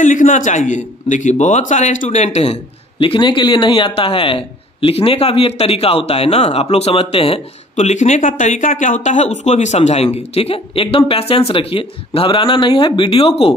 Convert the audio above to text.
लिखना चाहिए। देखिए बहुत सारे स्टूडेंट हैं, लिखने के लिए नहीं आता है, लिखने का भी एक तरीका होता है ना, आप लोग समझते हैं। तो लिखने का तरीका क्या होता है उसको भी समझाएंगे, ठीक है। एकदम पैसेंस रखिए, घबराना नहीं है। वीडियो को।